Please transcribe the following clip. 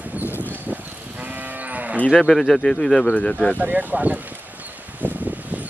ಇದೇ ಬೇರೆ ಜಾತಿ ಆಯಿತು, ಇದೇ ಬೇರೆ ಜಾತಿ ಆಯಿತು. ಸರ್, ಎರಡಕ್ಕೂ ಆಗಲ್ಲ.